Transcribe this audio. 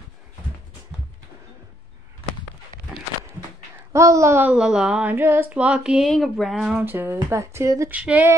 La la la la la, I'm just walking around to back to the chair.